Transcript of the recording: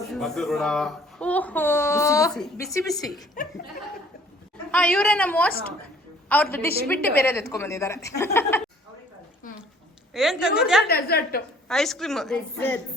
ಓಹೋ, ಬಿಸಿ ಬಿಸಿ. ಹಾ, ಇವರೇ ನಮ್ಮ ಮೋಸ್ಟ್. ಅವ್ರದ್ದು ಡಿಶ್ ಬಿಟ್ಟು ಬೇರೆ ಎತ್ಕೊಂಡ್ ಬಂದಿದ್ದಾರೆ. ಏನ್ ತಂದಿದ್ಯಾ? Dessert. Ice cream.